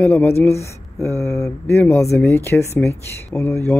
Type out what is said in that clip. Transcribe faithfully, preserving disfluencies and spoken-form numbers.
Amacımız bir malzemeyi kesmek, onu